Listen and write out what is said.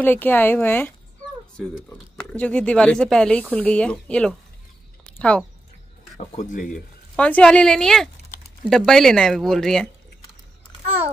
लेके आए हुए हैं जो कि दिवाली से पहले ही खुल गई है। ये लो खाओ। अब खुद लेंगे। कौन सी वाली लेनी है? डब्बा ही लेना है बोल रही है।